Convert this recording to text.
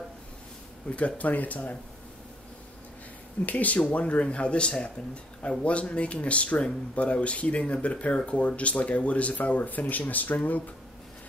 We've got plenty of time. In case you're wondering how this happened, I wasn't making a string, but I was heating a bit of paracord just like I would as if I were finishing a string loop.